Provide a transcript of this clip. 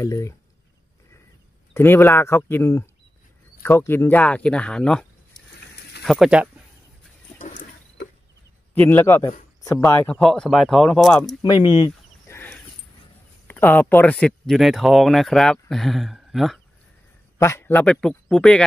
เลย ทีนี้เวลาเขากินหญ้ากินอาหารเนาะ เขาก็จะ กินแล้วก็แบบสบายกระเพาะสบายท้องนะเพราะว่าไม่มี ปรสิตอยู่ในท้องนะครับ เนาะ ไปเราไปปลุกปูเป้กัน